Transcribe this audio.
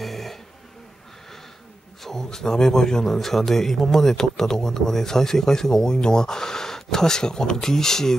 そうですね、アメーバビジョンなんですが、で、今まで撮った動画の中で再生回数が多いのは、確かこの DC